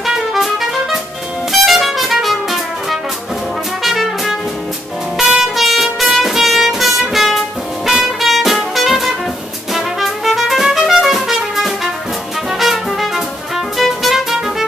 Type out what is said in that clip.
(no speech)